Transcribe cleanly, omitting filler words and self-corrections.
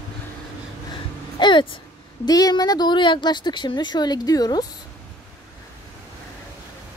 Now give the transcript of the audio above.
Evet. Değirmene doğru yaklaştık şimdi. Şöyle gidiyoruz.